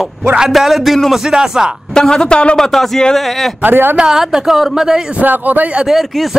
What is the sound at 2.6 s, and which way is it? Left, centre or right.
Speech, centre.